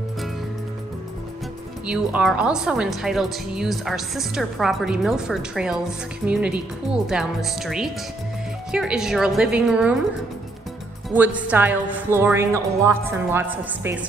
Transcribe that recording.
You are also entitled to use our sister property, Milford Trails Community Pool, down the street. Here is your living room, wood style flooring, lots and lots of space.